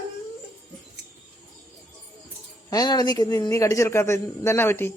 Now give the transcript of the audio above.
അതിനാണ് നീ കടിച്ചെടുക്കാത്ത? ഇതെന്നാ പറ്റി?